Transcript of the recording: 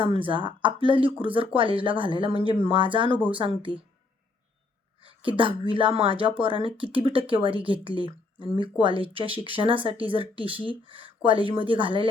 समजा आपलं लेकरू जर कॉलेजला घालायला, म्हणजे माझा अनुभव सांगते की 10वीला माझ्या पोरानं किती बी टक्केवारी घेतली आणि मी कॉलेजच्या शिक्षणासाठी जर TC कॉलेजमध्ये घालायला.